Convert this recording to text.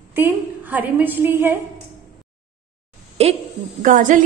3 हरी मिर्च ली है, एक गाजर।